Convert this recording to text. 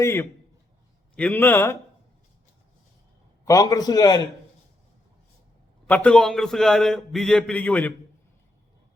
ചെയ്യും. ഇന്ന് കോൺഗ്രസ്സുകാർ 10 കോൺഗ്രസ്സുകാർ BJPയിലേക്ക് വരും.